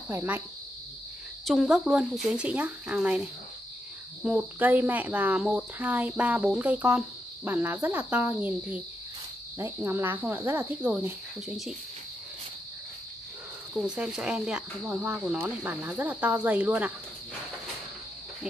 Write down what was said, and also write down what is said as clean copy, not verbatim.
Khỏe mạnh. Trung gốc luôn cô chú anh chị nhá. Hàng này này. Một cây mẹ và 1, 2, 3, 4 cây con. Bản lá rất là to, nhìn thì đấy, ngắm lá không ạ, rất là thích rồi này cô chú anh chị. Cùng xem cho em đi ạ, cái vòi hoa của nó này, bản lá rất là to dày luôn ạ.